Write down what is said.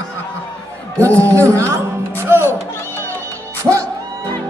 Let's around. Go. What?